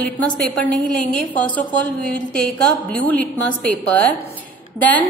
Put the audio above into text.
Litmus paper नहीं लेंगे। First of all we will take a blue litmus paper. Then